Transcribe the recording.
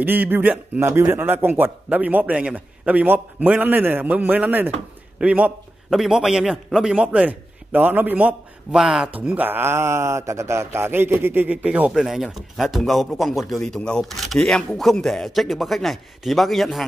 Đi bưu điện là bưu điện nó đã quăng quật, đã bị móp đây anh em này, đã bị móp, mới lắn lên này, mới lắn lên này, nó bị móp, nó bị móp anh em nhá, nó bị móp đây này. Đó, nó bị móp và thủng cả cái hộp đây này anh em này. Đấy, thủng cả hộp, nó quăng quật kiểu gì thủng cả hộp thì em cũng không thể trách được bác khách này. Thì bác ấy nhận hàng.